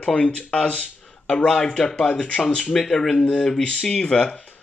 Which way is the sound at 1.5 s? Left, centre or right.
Left.